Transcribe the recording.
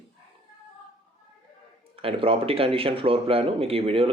And property condition, floor plan మీకు ఈ వీడియోలో.